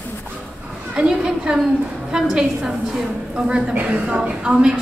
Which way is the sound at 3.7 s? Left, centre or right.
Right.